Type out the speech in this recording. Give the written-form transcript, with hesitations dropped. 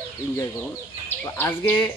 Enjoy করুন। তো আজকে।